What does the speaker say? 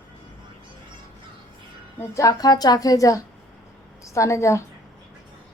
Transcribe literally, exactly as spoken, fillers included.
চা খা, চা খেয়ে যা, স্থানে যা।